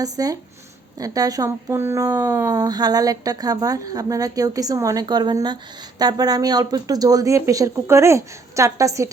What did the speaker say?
আছে। এটা সম্পূর্ণ হালাল একটা খাবার, আপনারা কেউ কিছু মনে করবেন না। তারপর আমি অল্প একটু ঝোল দিয়ে প্রেশার কুকারে 4টা সিটি।